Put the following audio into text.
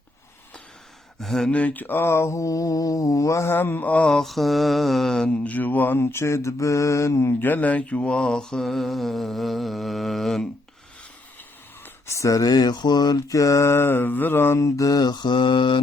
Hinek ahû we hem axin, ji wan çêdibin gelek waxin. Serê xwe li keviran dixin.